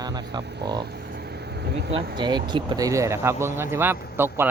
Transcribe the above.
นะครับผม จะมีกำลังใจให้คลิปไปเรื่อยๆนะครับเบิ่งกันสิว่าตกปลา